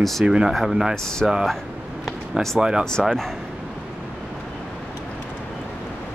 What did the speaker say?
You can see we not have a nice light outside.